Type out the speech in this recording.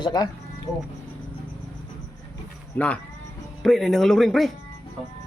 Sa ka? Oh. Na. Pre, ni nang luring pre. Oh.